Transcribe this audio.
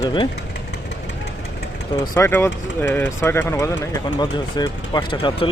যাবে। তো 6টা এখনো বাজে নাই, এখন বাজে হচ্ছে 5টা 47।